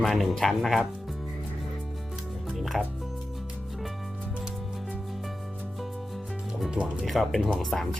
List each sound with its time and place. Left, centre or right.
0.0 s speech: centre
2.6 s music: centre
6.7 s speech: right
7.0 s speech: centre